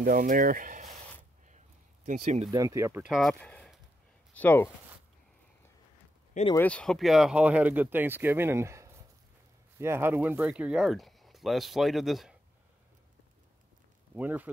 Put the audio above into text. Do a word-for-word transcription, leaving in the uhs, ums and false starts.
Down there, didn't seem to dent the upper top. So anyways, hope you all had a good Thanksgiving, and yeah, how to windbreak your yard. Last flight of the winter for